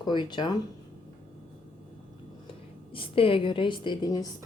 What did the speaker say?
Koyacağım. İsteğe göre istediğiniz.